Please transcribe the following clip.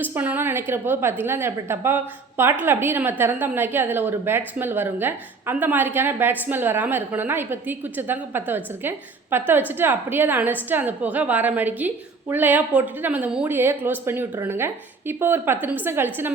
Use பண்ணணும்னு நினைக்கிற போது பார்த்திங்கன்னா அந்த டப்பா பாட்டில் அப்படியே நம்ம திறந்தோம்னாக்கி அதில் ஒரு பேட் ஸ்மெல் வருங்க. அந்த மாதிரிக்கான பேட் ஸ்மெல் வராமல் இருக்கணும்னா இப்போ தீக்குச்சி தாங்க பற்ற வச்சுருக்கேன். பற்ற வச்சுட்டு அப்படியே அதை அணைச்சிட்டு அந்த புகை வார மடிக்கி உள்ளேயா போட்டுட்டு நம்ம அந்த மூடியையே க்ளோஸ் பண்ணி விட்டுறணுங்க. இப்போ ஒரு 10 நிமிஷம் கழித்து நம்ம.